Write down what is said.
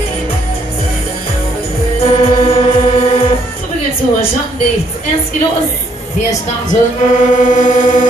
So, zu Schatten dicht. Es geht los. Wir starten.